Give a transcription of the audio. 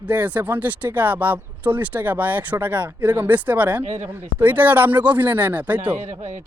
দেখা 50 টাকা বা 40 টাকা বা 100 টাকা এরকম বেচতে পারেন। এরকম। তো এই টাকাটা আপনি কফিলে নেয় না, তাই তো? এই।